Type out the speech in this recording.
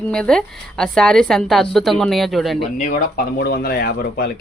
మీద ఆ శారీస్ ఎంత అద్భుతంగా ఉన్నాయో చూడండి. ఇవన్నీ కూడా 1350 రూపాయలకి.